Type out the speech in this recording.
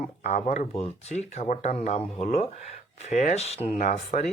আবার বলছি, খাবারটার নাম হলো ফ্রেশ নার্সারি।